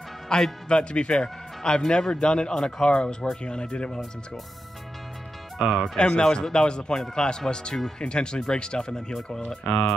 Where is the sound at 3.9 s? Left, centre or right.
Centre.